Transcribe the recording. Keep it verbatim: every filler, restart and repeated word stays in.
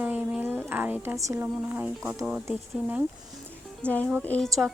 ML, আর এটা ছিল মনে হয় কত দেখতে নাই। যাই হোক, এই চক।